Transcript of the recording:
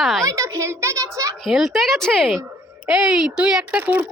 ওই তো খেলতে গেছে। খেলতে গেছে? এই তুই একটা।